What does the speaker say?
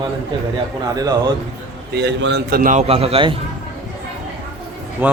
यजमानांच्या घरी आपण आलेलो आहोत. ते यजमानांचं नाव काका काय तुम्हाला?